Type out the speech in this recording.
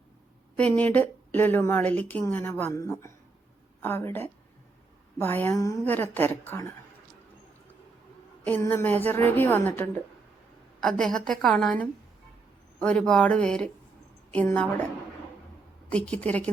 പിന്നീട് ലുലു മാളിലേക്ക് ഇങ്ങനെ വന്നു. അവിടെ ഭയങ്കര തിരക്കാണ്. ഇന്ന് മേജർ രവി വന്നിട്ടുണ്ട്. അദ്ദേഹത്തെ കാണാനും ഒരുപാട് പേര് ഇന്നവിടെ തിക്കി തിരക്കി.